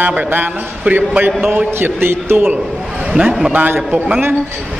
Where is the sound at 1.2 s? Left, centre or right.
Right.